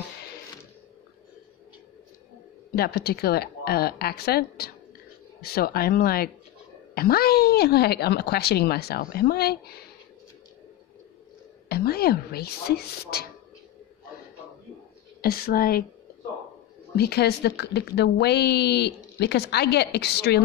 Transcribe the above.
That particular accent. So I'm like, am I like, I'm questioning myself. Am I a racist? It's like, because the way, because I get extremely